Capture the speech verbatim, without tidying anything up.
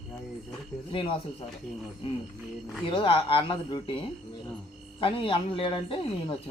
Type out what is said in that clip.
Srinivasulu sir. ఉమ్. ఈరోజు ఆ- అన్నది డ్యూటీ, కానీ అన్న లేడంటే నేను వచ్చిన.